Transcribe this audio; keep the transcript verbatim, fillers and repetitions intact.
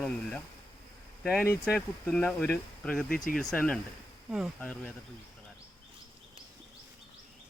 ഒന്നുമില്ല. തേനീച്ച കുത്തുന്ന ഒരു പ്രകൃതി ചികിത്സ തന്നെ ഉണ്ട് ആയുർവേദ പ്രകാരം.